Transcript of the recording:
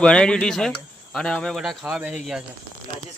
બનાવી દીધી છે અને અમે બધા ખાવા બેસી ગયા છે.